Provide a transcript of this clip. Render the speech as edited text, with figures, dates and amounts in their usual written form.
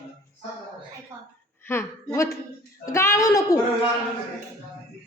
हां, वत, गाळू नको.